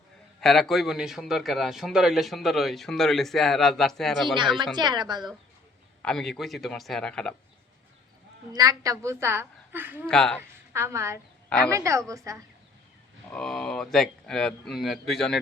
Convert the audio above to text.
হেরা কইবনি সুন্দর কেরা, সুন্দর হইলে সুন্দর হই, সুন্দর হইলে চেহারা, যার চেহারা ভালো হয় জি না, আমার সুন্দর। চেহারা ভালো। আমি কি কইছি তোমার চেহারা খারাপ? নাকটা বোসা। কার? আমার। আমারটাও বোসা। ও দেখ, দুইজনের।